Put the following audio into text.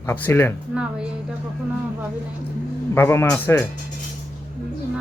ভাবছিলেন? না ভাইয়া, এটা কখনো ভাবি নাই। বাবা মা আছে? না।